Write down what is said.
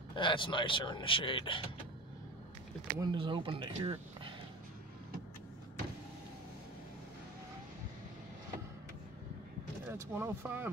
That's nicer in the shade. Get the windows open to hear it. Yeah, it's 105.